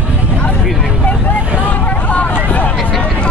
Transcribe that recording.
Excuse me.